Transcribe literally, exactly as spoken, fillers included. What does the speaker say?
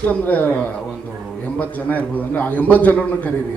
ಅಂದರೆ ಒಂದು ಎಂಬತ್ತು ಜನ ಇರ್ಬೋದು. ಅಂದರೆ ಆ ಎಂಬತ್ತು ಜನರನ್ನು ಕರೀರಿ.